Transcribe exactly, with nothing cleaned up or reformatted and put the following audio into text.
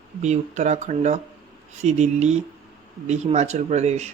B Uttarakhand, C Delhi, D Himachal Pradesh.